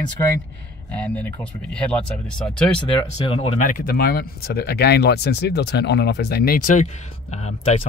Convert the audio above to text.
Windscreen. And then of course we've got your headlights over this side too. So they're still on automatic at the moment. So they're, again, light sensitive. They'll turn on and off as they need to. Daytime.